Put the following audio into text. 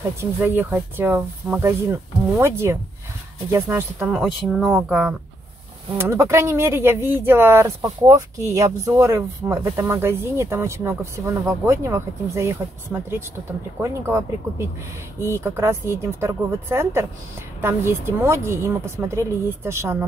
Хотим заехать в магазин Моди. Я знаю, что там очень много. Ну, по крайней мере, я видела распаковки и обзоры в этом магазине. Там очень много всего новогоднего. Хотим заехать, посмотреть, что там прикольненького прикупить. И как раз едем в торговый центр. Там есть и Моди, и мы посмотрели, есть Ашан.